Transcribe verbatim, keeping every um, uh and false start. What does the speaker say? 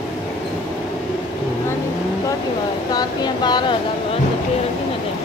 अनि कति भयो? चार तिया बाह्र हजार भयो नि त, तेह्र किन ल्यायो?